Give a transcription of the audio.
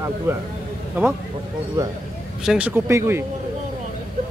Dua. Apa? Wong dua. Sing Scoopy kuwi.